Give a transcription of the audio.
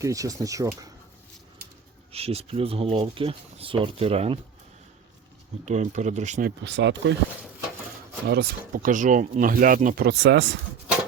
Такий чесничок 6 плюс головки, сорт Ірен. Готуємо перед ручною посадкою. Зараз покажу наглядно процес.